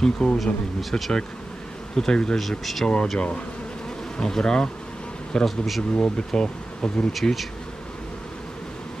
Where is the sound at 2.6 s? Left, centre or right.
Centre.